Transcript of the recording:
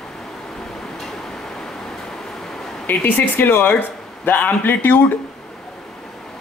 86 kilohertz. The amplitude